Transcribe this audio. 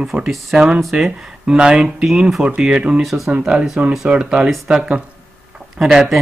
1947 से 1948, 1947 से 1948 तक रहते।